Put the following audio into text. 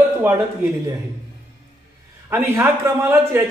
वाढत गेलेले आहे आणि ह्या क्रमालाच.